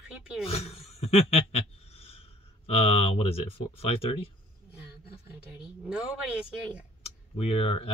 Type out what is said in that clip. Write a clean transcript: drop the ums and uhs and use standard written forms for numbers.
Creepy right now. What is it? 5:30? Yeah, about 5:30. Nobody is here yet. We are.